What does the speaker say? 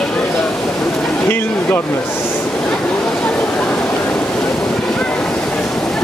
Hill Gardens.